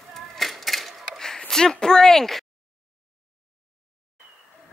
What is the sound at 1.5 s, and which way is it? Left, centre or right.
Speech, centre.